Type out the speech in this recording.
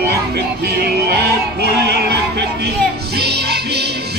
Leteti, lepo je leteti, živeti.